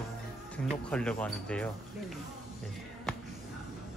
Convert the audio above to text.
등록하려고 하는데요. 네.